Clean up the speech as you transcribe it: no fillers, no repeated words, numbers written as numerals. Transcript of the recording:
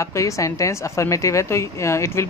आपका ये sentence affirmative है तो it will.